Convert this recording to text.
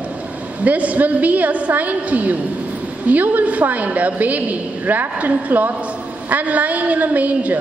This will be a sign to you. You will find a baby wrapped in cloths and lying in a manger.